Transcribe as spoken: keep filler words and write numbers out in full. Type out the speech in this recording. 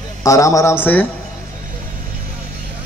आराम आराम से।